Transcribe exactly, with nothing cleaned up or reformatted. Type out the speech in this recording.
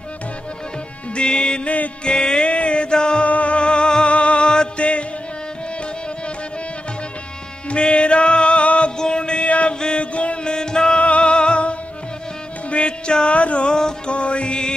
दीन के दाते, मेरा गुण अवगुण ना विचारो कोई।